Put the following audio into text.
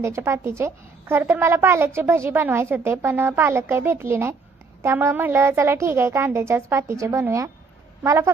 कांद्याच्या पातीचे. खरं तर मला पालकची भजी बनवायचे होते, पण पालक काही भेटली नाही, त्यामुळं म्हणलं चला ठीक आहे, कांद्याच्याच पातीचे बनवूया. मला फक्त.